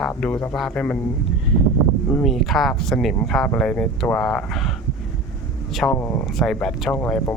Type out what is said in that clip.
ดูสภาพให้มัน ไม่มีคราบสนิมคราบอะไรในตัว ช่องใส่แบตช่องอะไรผม